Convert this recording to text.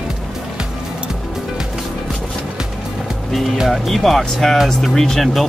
The eBox has the regen built